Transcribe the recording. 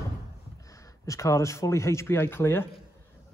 This car is fully HPI clear.